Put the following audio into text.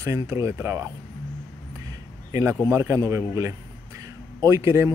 Centro de trabajo en la comarca Ngäbe Buglé. Hoy queremos